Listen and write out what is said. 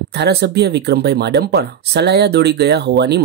ધારાસભ્ય વિક્રમભાઈ માડમ પણ સલાયા દોડી ગયા હોવાની.